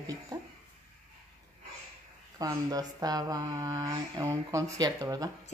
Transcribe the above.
Cuando estaba en un concierto, ¿verdad?